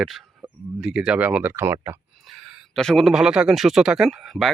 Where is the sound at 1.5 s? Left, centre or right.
Right.